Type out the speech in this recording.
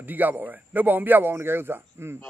အဓိကပါပဲ။ လုပ်ပါအောင် ပြပါအောင် တကယ်ဥစ္စာ။